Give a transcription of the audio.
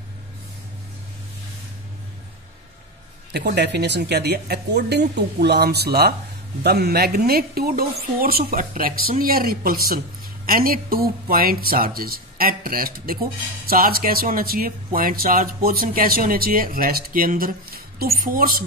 देखो डेफिनेशन क्या दी है, according to Coulomb's law the magnitude of force of attraction या repulsion any two point charges at rest. देखो charge कैसे होना चाहिए, point charge, position कैसे होनी चाहिए, रेस्ट के अंदर। तो फोर्स।